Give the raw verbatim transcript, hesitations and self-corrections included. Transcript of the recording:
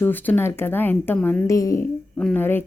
చూస్తున్నారు కదా ఎంతమంది ఉన్నారు.